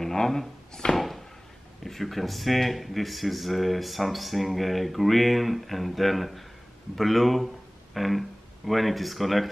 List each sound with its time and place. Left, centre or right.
0.0 s speech: centre
0.9 s a sound: centre
1.9 s speech: centre